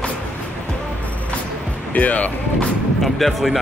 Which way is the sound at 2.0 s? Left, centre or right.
Left.